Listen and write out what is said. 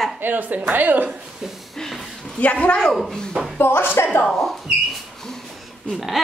Jenom si hraju. Jak hraju? Položte to! Ne.